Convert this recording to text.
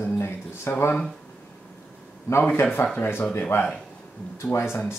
Negative 7. Now we can factorize out the y. 2y's and